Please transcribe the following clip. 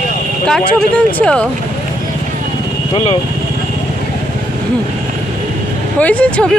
কার ছবি তুলছো? চলো। হয়েছে ছবি।